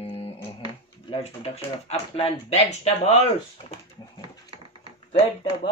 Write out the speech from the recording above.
Large production of upland vegetables. Vegetables.